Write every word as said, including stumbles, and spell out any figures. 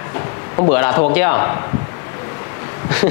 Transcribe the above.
Hôm bữa là thuộc chưa?